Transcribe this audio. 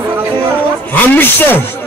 ሓሙሽተ።